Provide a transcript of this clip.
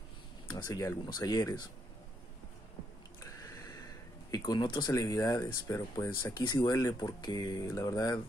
Hace ya algunos ayeres. Y con otras celebridades, pero pues aquí sí duele porque la verdad.